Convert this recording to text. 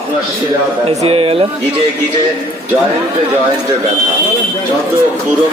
AC হয়ে গেল। গিটে গিটে, জয়েন্টে জয়েন্টে ব্যথা, যত পুরো।